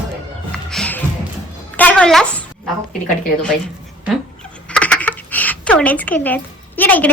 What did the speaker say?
काय बोललास? दाखव किती कट केले तू पाहिजे. थोडेच केलेत. ये ना इकडे.